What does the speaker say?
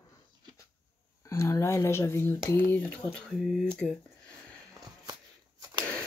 Voilà, et là j'avais noté deux, trois trucs.